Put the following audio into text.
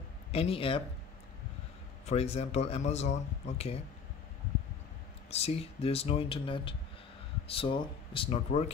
Any app, for example Amazon. Okay, see, there's no internet, so it's not working.